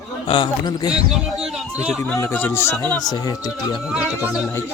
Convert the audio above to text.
আপোনালোকে ভিডিঅ'টো ইমানলৈকে যদি চাই আছে, তেতিয়াহ'লে এটা লাইক।